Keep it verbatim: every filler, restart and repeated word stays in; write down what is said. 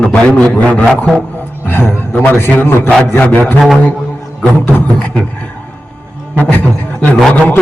ભાઈનું એક વેણ રાખો. તમારે શિરનો તાજ જ્યાં બેઠો હોય, ગમતો હોય એટલે ન ગમતો.